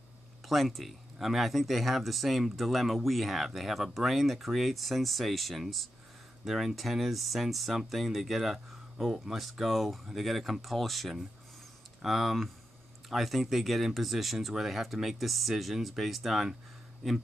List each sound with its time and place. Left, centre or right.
0.5 s speech: centre